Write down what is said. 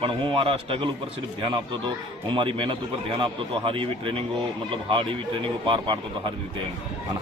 પણ હું મારા સ્ટ્રગલ ઉપર સિર્ફ ધ્યાન આપતો હતો, હું મારી મહેનત ઉપર ધ્યાન આપતો હતો, સારી એવી ટ્રેનિંગો, મતલબ હાર્ડ એવી ટ્રેનિંગો પાર પાડતો હતો સારી રીતે એમ. અને